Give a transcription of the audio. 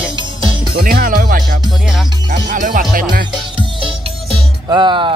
ตัวนี้500 วัตต์ครับ ตัวนี้นะ ครับ500 วัตต์เต็มนะ